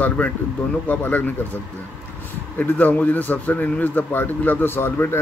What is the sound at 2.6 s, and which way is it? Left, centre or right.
Speech, left.